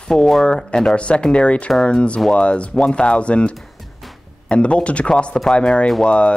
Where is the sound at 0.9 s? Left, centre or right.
Left.